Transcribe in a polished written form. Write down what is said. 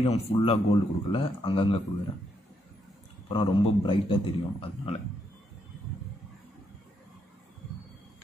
ஃபுல்லாக கோல்டு கொடுக்கல, அங்கங்கே கொடுக்குறேன். அப்புறம் ரொம்ப பிரைட்டாக தெரியும், அதனால.